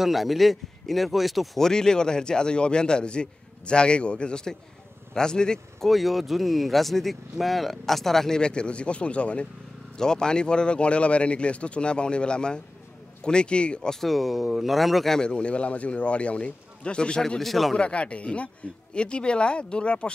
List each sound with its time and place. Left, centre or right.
0.0 s speech: centre
1.6 s a man's voice: centre
5.9 s speech: centre
8.4 s speech: centre
13.9 s speech: centre
15.1 s speech: centre
17.4 s speech: centre
17.7 s speech: left